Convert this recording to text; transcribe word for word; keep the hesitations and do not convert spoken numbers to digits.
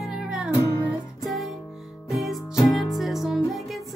Around. Let's take these chances, we'll make it.